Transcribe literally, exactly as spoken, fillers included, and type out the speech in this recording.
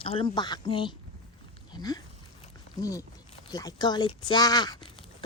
เอาลำบากไง เดี๋ยวนะ นี่ หลายกอเลยจ้า